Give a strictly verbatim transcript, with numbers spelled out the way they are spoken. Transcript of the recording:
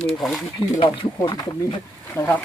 มือของพี่ๆเราทุกคนตรงนี้นะครับ